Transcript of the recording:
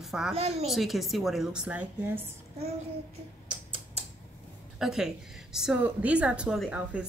Far, so you can see what it looks like. Yes. Okay, so these are two of the outfits.